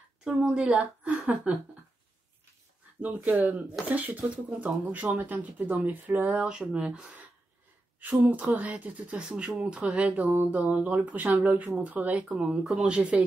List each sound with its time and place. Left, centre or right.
0.2 s speech: centre
3.0 s speech: right